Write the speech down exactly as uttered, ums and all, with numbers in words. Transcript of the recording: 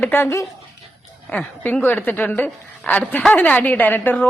എടുക്കാമെങ്കിൽ ആ പിങ്കും എടുത്തിട്ടുണ്ട്. അടുത്ത അതിന് അടിയിടാനായിട്ട്.